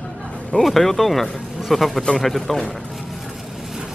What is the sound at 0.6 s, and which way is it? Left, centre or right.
Speech, centre.